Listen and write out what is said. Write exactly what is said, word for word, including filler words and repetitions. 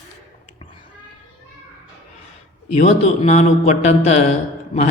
ಇವತ್ತು ನಾನು ಕೊಟ್ಟಂಥ.